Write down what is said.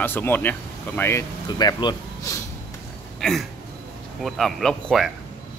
Mã số 1 nhé, con máy cực đẹp luôn. Hút ẩm lốc khỏe.